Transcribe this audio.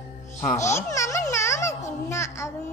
හා හා. ඒත් මම නාම.